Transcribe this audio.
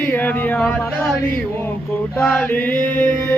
அடியா பார்த்தாளி உன் கூட்டாளி.